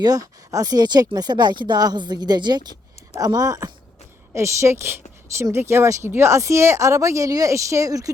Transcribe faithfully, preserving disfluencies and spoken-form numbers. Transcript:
Asiye çekmese belki daha hızlı gidecek. Ama eşek şimdilik yavaş gidiyor. Asiye, araba geliyor, eşeğe ürküt.